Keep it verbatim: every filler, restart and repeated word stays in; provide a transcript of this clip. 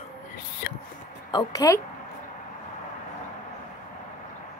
Okay?